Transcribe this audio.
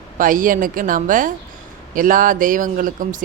இப்போ ஐயனுக்கு நம்ம எல்லா தெய்வங்களுக்கும்.